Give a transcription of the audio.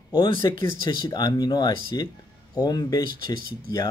18 çeşit amino asit, 15 çeşit yağ.